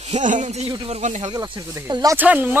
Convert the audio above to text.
तिमी मान्छे युट्युबर बन्ने खालको लक्षणको देखेँ। लक्षण।